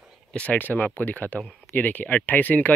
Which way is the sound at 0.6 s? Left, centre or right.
Left.